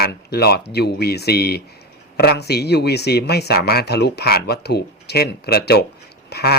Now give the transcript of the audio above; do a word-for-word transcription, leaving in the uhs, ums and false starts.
หลอด ยู วี ซี รังสี ยู วี ซี ไม่สามารถทะลุผ่านวัตถุ เช่น กระจก ผ้า